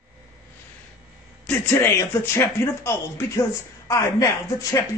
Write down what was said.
Today of the champion of old, because I'm now the champion.